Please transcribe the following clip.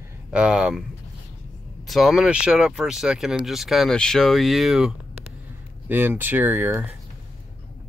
So I'm going to shut up for a second and just kind of show you the interior.